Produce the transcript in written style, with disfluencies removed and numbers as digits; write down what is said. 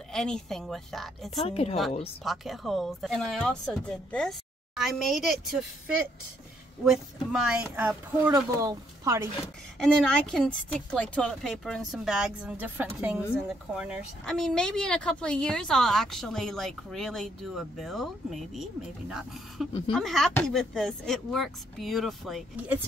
Anything with that. It's pocket holes. Pocket holes. And I also did this. I made it to fit with my portable potty. And then I can stick like toilet paper and some bags and different things in the corners. I mean, maybe in a couple of years I'll actually like really do a build. Maybe, maybe not. I'm happy with this. It works beautifully. It's